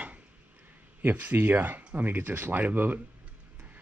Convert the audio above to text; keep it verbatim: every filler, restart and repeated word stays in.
If the, uh, let me get this light above it.